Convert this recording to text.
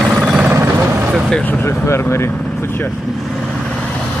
Ну, це теж вже фермери сучасні.